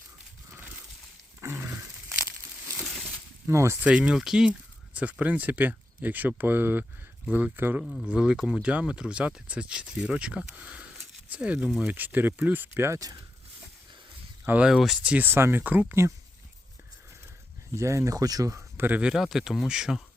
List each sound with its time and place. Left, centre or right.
0.5 s livestock: right
1.5 s dog: right
3.4 s speech: right
3.8 s speech: right
4.9 s speech: right
8.0 s speech: centre
13.0 s speech: right
14.6 s speech: centre
15.0 s speech: right
15.3 s speech: right
17.7 s speech: right
18.8 s speech: right
19.1 s speech: centre